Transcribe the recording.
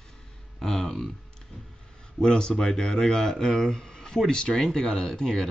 What else have I done? I got 40 strength. I think I got a